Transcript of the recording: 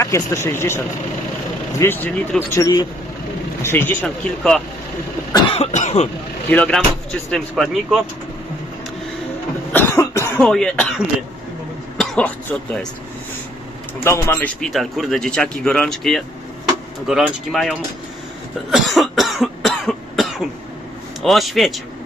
Jakie 160? 200 litrów, czyli 60 kilka kilogramów w czystym składniku. Ojej. O, co to jest? W domu mamy szpital, kurde, dzieciaki gorączki mają. O świecie.